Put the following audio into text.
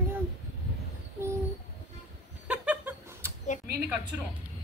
மீன் கடிச்சிரும்.